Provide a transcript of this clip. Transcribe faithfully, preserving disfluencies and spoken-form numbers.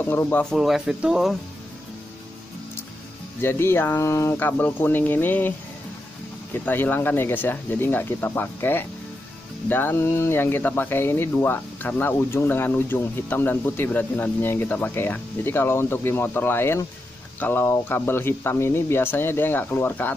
Ngerubah full wave itu, jadi yang kabel kuning ini kita hilangkan ya guys ya, jadi nggak kita pakai. Dan yang kita pakai ini dua, karena ujung dengan ujung, hitam dan putih berarti nantinya yang kita pakai ya. Jadi kalau untuk di motor lain, kalau kabel hitam ini biasanya dia nggak keluar ke